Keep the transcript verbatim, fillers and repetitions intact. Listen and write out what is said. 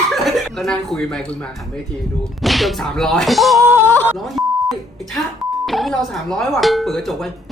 ก็นั่งคุยไปคุยมาหันไปทีดูเติมสามร้อย ร้อยไอ้ชาเติมให้เราสามร้อยว่ะเปิดกระจกไป